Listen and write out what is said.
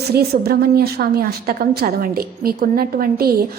శ్రీ సుబ్రహ్మణ్య స్వామి అష్టకం చదవండి. మీకున్నటువంటి